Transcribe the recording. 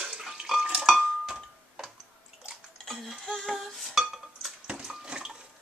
And a half.